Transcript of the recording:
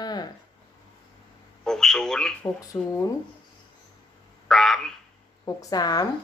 5 60 60 3 63.